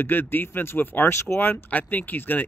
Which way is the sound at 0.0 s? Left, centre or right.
Left.